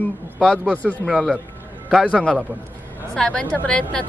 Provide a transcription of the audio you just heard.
पाच बसेस मिळाल्यात, काय सांगाल आपण? साहेबांच्या प्रयत्नातून.